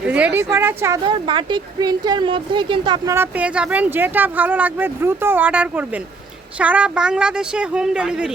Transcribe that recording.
Ready করা চাদর batik প্রিন্টের মধ্যে কিন্তু আপনারা পেয়ে যাবেন। যেটা ভালো লাগবে দ্রুত অর্ডার করবেন। সারা বাংলাদেশে হোম ডেলিভারি।